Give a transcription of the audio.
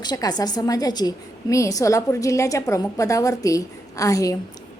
कासार समाजाची मी सोलापूर जिल्ह्याच्या प्रमुख पदावरती आहे.